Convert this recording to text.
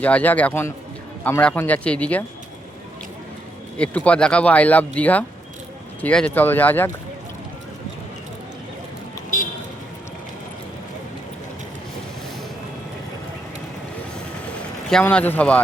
যাওয়া যাক। এখন আমরা এখন যাচ্ছি এইদিকে, একটু পর দেখাবো I love Digha, ঠিক আছে? চলো যাওয়া যাক। কেমন আছো সবাই?